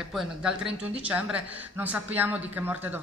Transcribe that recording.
Poi dal 31 dicembre non sappiamo di che morte.